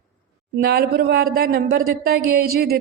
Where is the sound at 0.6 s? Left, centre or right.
Right.